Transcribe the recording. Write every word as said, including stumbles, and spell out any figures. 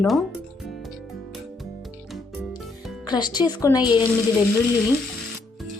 Crush చేసుకున్న ఎనిమిది వెల్లుల్లి.